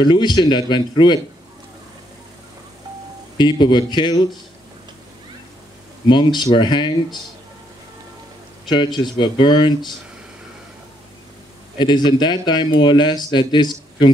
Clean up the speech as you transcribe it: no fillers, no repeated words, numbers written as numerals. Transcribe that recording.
Revolution that went through it. People were killed, monks were hanged, churches were burned. It is in that time, more or less, that this